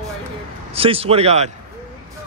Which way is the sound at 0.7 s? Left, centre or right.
Centre.